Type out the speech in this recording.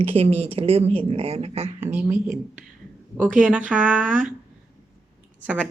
เคมีจะเริ่มเห็นแล้วนะคะ อันนี้ไม่เห็น โอเคนะคะ สวัสดี